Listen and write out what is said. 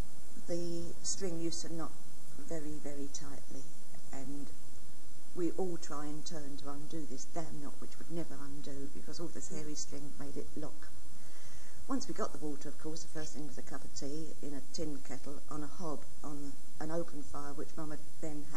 The string used to knot very, very tightly, and we all try in turn to undo this damn knot, which would never undo because all this hairy string made it lock. Once we got the water, of course, the first thing was a cup of tea in a tin kettle on a hob on an open fire, which Mum had then had.